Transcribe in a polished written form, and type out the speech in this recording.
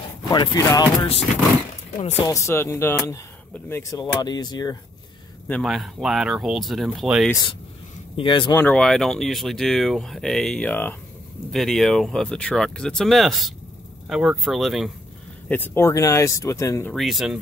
Quite a few dollars when it's all said and done, but it makes it a lot easier. Then my ladder holds it in place. You guys wonder why I don't usually do a video of the truck, because it's a mess. I work for a living. It's organized within reason.